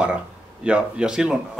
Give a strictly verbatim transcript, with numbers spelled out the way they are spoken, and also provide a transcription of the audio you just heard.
Ja, ja silloin.